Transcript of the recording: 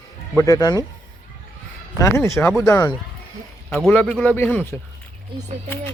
બટેટાની. આ શેની છે? સાબુદાણાની. આ ગુલાબી ગુલાબી શેનું છે? ઈ છે.